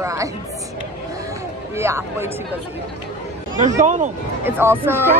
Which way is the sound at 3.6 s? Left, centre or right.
Right.